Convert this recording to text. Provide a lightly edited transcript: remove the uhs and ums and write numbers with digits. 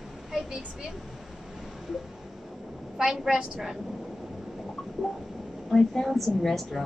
Hey Bixby. Find restaurant. I found some restaurants.